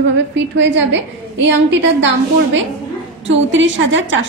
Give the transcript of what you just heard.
ভাবে ফিট হয়ে যাবে। এই আংটিটার দাম পড়বে 34,400।